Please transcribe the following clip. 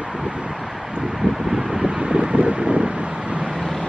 (no speech)